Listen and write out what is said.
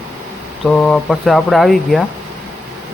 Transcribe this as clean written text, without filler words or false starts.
તો પછી આપણે આવી ગયા.